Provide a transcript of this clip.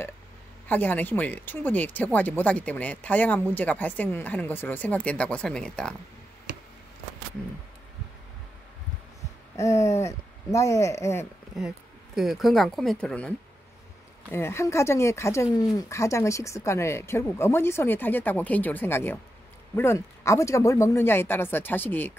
하게 하는 힘을 충분히 제공하지 못하기 때문에 다양한 문제가 발생하는 것으로 생각된다고 설명했다. 나의 그 건강 코멘트로는 한 가정의 가장의 식습관을 결국 어머니 손에 달렸다고 개인적으로 생각해요. 물론 아버지가 뭘 먹느냐에 따라서 자식이